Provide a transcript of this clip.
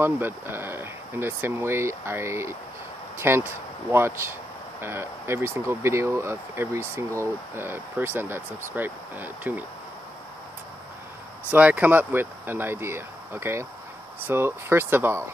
But in the same way, I can't watch every single video of every single person that subscribed to me. So I come up with an idea, okay? So first of all,